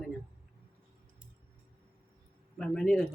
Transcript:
หยัง บ้านแม่นี่เอิ้น